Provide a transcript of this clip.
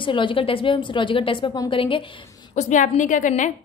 Serological test में हम serological test perform करेंगे। उसमें आपने क्या करना है?